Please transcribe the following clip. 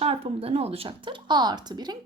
Çarpımı da ne olacaktır? A artı 1'in.